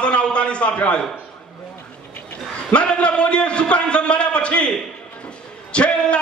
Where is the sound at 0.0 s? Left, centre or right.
Left.